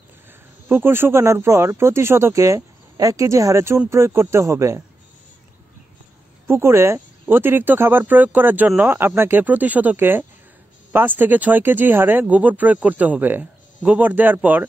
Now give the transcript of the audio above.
পুকুর শুকানোর পর প্রতি শতকে 1 কেজি হারে চুন প্রয়োগ করতে হবে। পুকুরে অতিরিক্ত খাবার প্রয়োগ করার জন্য আপনাকে প্রতি শতকে 5 থেকে 6 কেজি হারে গোবর প্রয়োগ করতে হবে। গোবর দেওয়ার পর